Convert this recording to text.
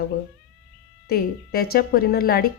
ते त्याच्या परीनं लाडीक.